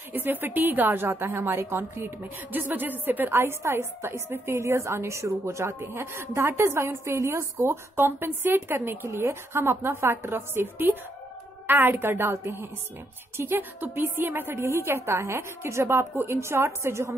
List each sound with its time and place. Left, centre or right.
0.1 s a woman's voice: right